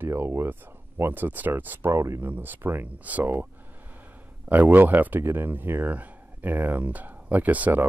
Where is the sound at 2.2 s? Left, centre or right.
Right.